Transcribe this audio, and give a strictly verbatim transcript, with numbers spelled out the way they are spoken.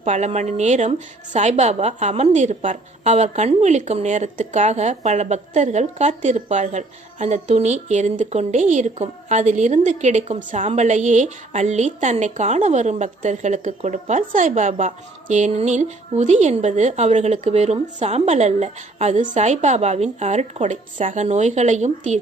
பல மணி நேரம் சாய்பாபா அமர்ந்திருப்பார். அவர் கண் விழிக்கும் நேரத்துக்காக பல பக்தர்கள் காத்திருப்பார்கள். அந்த துணி எரிந்து கொண்டே இருக்கும். அதிலிருந்து கிடைக்கும் சாம்பலையே அள்ளி தன்னை காண வரும் பக்தர்களுக்கு கொடுப்பார் சாய்பாபா. ஏனெனில் உதி என்பது அவர்களுக்கு வெறும் சாம்பல் அல்ல, அது சாய்பாபாவின் அருட்கொடை. சக நோய்களையும் தீர்க்கும்.